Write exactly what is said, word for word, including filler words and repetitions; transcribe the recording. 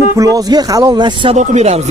Pulozga halol nasiya savdo qilib beramiz.